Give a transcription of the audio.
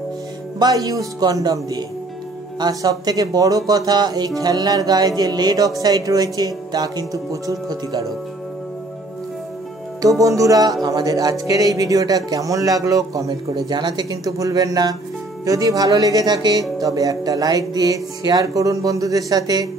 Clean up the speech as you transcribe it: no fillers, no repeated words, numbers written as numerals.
বা use condom দিয়ে। আর সবথেকে বড় কথা, এই খেলনার গায়ে যে লেড অক্সাইড রয়েছে তা কিন্তু প্রচুর ক্ষতিকারক। তো বন্ধুরা, আমাদের আজকের এই ভিডিওটা কেমন লাগলো কমেন্ট করে জানাতে কিন্তু ভুলবেন না। যদি ভালো লেগে থাকে তবে একটা লাইক দিয়ে শেয়ার করুন বন্ধুদের সাথে।